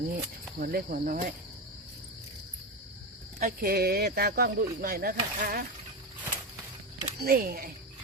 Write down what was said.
นี่หัวเล็กหัวน้อย โอเค ตากล้องดูอีกหน่อยนะคะ นี่ไง